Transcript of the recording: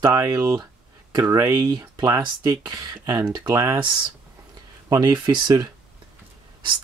Style gray plastic and glass Manificer.